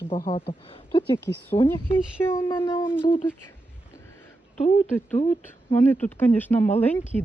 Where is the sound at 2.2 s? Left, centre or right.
Centre.